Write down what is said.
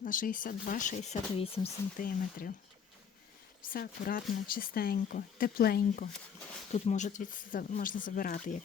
На 62-68 см. Все акуратно, чистенько, тепленько. Тут можна забирати, як.